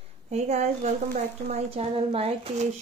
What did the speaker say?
Hey guys, welcome back to my channel Maya Creation.